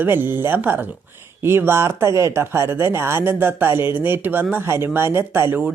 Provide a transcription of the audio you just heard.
എല്ലാം പറഞ്ഞു. ഈ വാർത്ത കേട്ട ഭരതൻ ആനന്ദത്താൽ എഴുന്നേറ്റ് വന്ന് ഹനുമാനെ തലോടി.